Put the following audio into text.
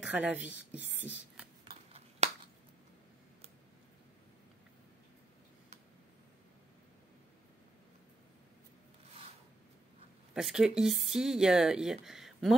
À la vie ici. Parce que ici, moi,